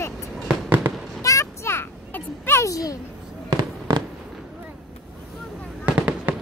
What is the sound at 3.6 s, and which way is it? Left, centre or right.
Fireworks, right.